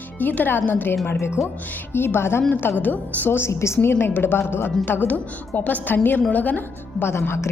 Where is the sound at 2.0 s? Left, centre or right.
Left.